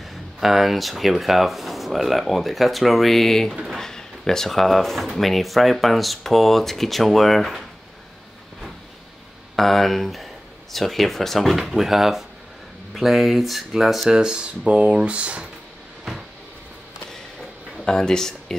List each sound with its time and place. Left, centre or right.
0.0 s speech: centre
9.6 s speech: centre
14.1 s speech: centre
17.8 s speech: centre